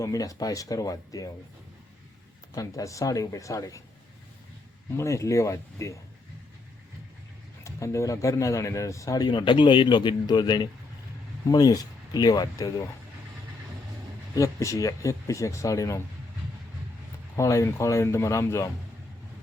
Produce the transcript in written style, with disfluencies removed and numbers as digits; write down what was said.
Meena spice કરવા જ દે હવે, કારણ કે આ સાડી ઉપર સાડી મને લેવા જ દે, કારણ કે ઓલા ઘરના જાણે સાડીનો ઢગલો એટલો કરી દીધો જાણે, મળી લેવા જ દે. જો એક પછી એક, એક પછી એક સાડીનો ખોળાવીને ખોળાવીને તમારે આમ જો આમ.